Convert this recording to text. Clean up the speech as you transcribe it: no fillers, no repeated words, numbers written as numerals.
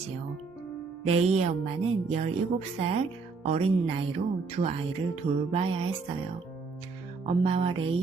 레이의 엄마는 17살 어린 나이로 두 아이를 돌봐야 했어요. 엄마와 레이.